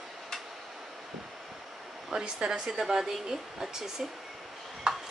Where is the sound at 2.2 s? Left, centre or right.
Right.